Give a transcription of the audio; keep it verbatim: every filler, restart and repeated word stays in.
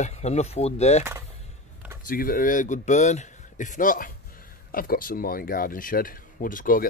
Enough wood there to give it a really good burn. If not, I've got some more in garden shed. We'll just go get